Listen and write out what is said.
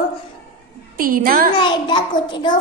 Tina. Tina.